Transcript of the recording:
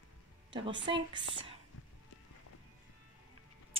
Double sinks.